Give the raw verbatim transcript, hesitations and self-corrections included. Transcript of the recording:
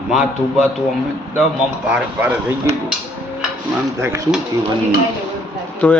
માથું બાથું આમ એકદમ આમ ભારે ભારે થઈ ગયું હતું. આમ થાય કે શું થયું મને તો.